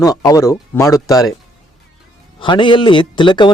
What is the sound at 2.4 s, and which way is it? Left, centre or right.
A man's voice, centre.